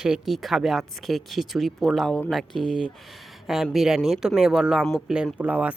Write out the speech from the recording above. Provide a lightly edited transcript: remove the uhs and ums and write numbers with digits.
সে কী খাবে আজকে, খিচুড়ি পোলাও নাকি বিরিয়ানি। তো মেয়ে বললো আম্মু প্লেন পোলাও।